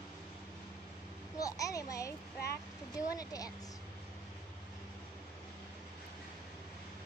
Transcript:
Well, anyway, back to doing a dance.